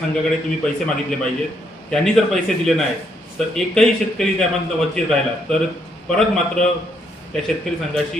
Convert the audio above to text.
संघाकडे तुम्ही पैसे मागितले पाहिजेत. त्यांनी जर पैसे दिले नाही तर एकही शेतकरी त्यामधनं वंचित राहिला तर परत मात्र त्या शेतकरी संघाशी.